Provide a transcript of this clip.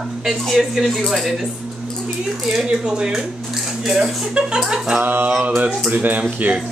And Theo's going to be what in his Theo and your balloon. You know? Oh, that's pretty damn cute.